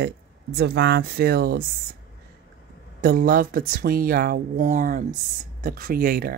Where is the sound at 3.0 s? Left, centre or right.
Right.